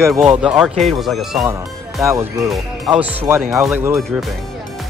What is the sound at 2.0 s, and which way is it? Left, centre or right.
Speech, centre.